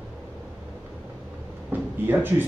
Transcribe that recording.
I ja ću iz